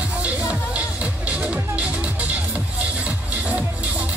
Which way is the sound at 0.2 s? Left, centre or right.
Right.